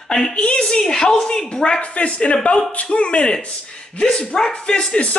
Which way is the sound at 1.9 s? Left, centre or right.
Left.